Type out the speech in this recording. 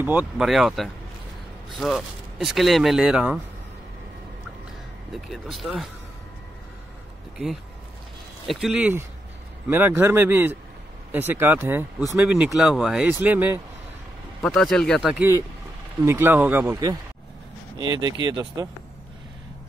बहुत बढ़िया होता है। सो इसके लिए मैं ले रहा हूँ। देखिए दोस्तों, देखिए एक्चुअली मेरा घर में भी ऐसे कात है, उसमें भी निकला हुआ है, इसलिए मैं पता चल गया था कि निकला होगा बोल के। ये देखिए दोस्तों।